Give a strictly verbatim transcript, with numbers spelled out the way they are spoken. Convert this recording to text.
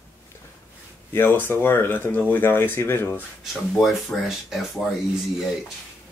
Yo, what's the word? Let them know who we got on A C Visuals. It's your boy Fresh, F R E Z H.